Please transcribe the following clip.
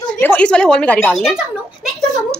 देखो इस वाले हॉल में गाड़ी डालनी है। मैं इधर जाऊं।